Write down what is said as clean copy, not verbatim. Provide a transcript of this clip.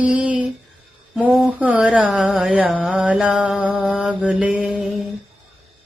मोहराया लागले.